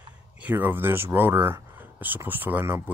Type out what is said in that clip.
Here of this rotor is supposed to line up with.